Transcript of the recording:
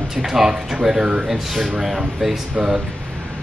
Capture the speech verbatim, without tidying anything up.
TikTok, Twitter, Instagram, Facebook.